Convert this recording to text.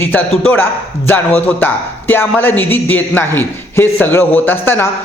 निधीचा तुटवडा जाणवत होता. ते आम्हाला निधी देत नाहीत. हे सगळं होत असताना.